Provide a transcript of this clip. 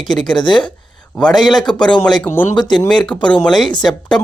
இருக்கிறது. வடகிழக்கு பருவமழைக்கு முன்பு தென்மேற்கு பருவமழை செப்டம்பர்.